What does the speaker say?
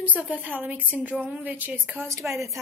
Of the thalamic syndrome, which is caused by the